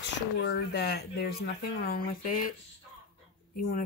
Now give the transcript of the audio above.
Sure that there's nothing wrong with it. You want to